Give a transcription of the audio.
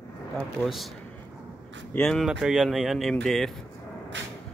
Tapos, yung material na yan, MDF.